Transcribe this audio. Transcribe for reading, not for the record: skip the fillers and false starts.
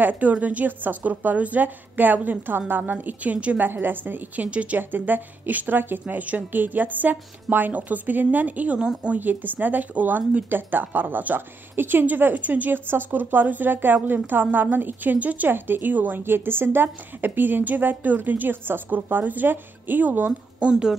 Və 4-cü ixtisas qrupları üzrə qəbul imtahanlarının ikinci mərhələsinin ikinci cəhdində iştirak etmək üçün qeydiyyat isə mayın 31-dən iyunun 17-sinədək olan müddətdə aparılacaq. İkinci və üçüncü ixtisas qrupları üzrə qəbul imtahanlarının ikinci cəhdi iyulun 7-sində, birinci və dördüncü ixtisas qrupları üzrə iyulun 14.